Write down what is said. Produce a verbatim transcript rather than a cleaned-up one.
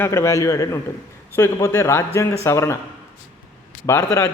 అక్కడ value added ఉంటుంది. So ఇకపోతే రాజ్యాంగ సవరణ, భారత రాజ్యాంగ.